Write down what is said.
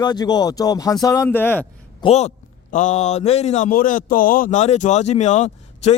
가지고 좀 한산한데 곧 내일이나 모레 또 날이 좋아지면 저희.